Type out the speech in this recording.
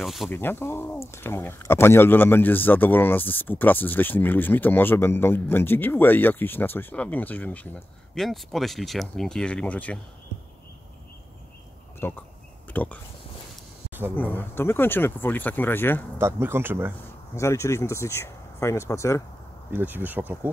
Odpowiednia, to czemu nie? A pani Aldona będzie zadowolona z współpracy z leśnymi ludźmi, to może będzie giveaway jakiś na coś. Robimy coś, wymyślimy. Więc podeślijcie linki, jeżeli możecie. Ptok. Ptok. No, to my kończymy powoli w takim razie. Tak, my kończymy. Zaliczyliśmy dosyć fajny spacer. Ile ci wyszło kroków?